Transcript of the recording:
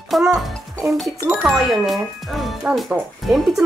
この鉛筆も可愛いよね。なんと鉛筆。